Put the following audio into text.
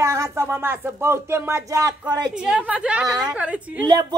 अहाँ सब हमरा से बहुते मजाक करै छी। मजाक नहि करै छी। लेबो।